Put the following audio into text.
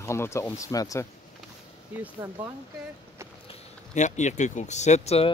Handen te ontsmetten. Hier staan banken. Ja, hier kun ik ook zitten.